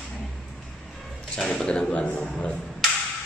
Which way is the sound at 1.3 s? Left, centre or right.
Centre.